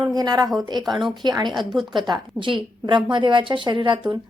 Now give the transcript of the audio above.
घेणार आहोत एक अनोखी आणि अद्भुत कथा, जी ब्रह्मदेवाच्या शरीरातून.